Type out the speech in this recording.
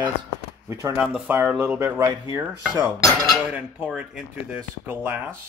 We turn down the fire a little bit right here. So we're going to go ahead and pour it into this glass.